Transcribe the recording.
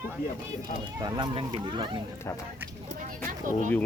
ตอนล่ำยังบินอีกรอบหนึงครับ ครับ โอ้วิว